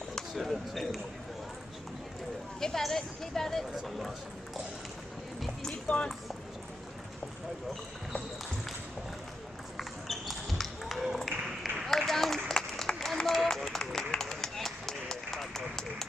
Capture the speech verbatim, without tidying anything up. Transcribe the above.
Seven ten. Keep at it, keep at it. That's the last thing. Keep on. Well done. One more.